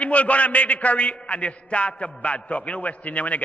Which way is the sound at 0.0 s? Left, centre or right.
Left.